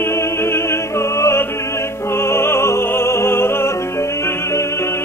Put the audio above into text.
Di.